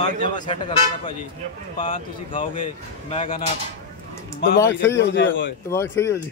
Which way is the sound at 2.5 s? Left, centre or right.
Centre.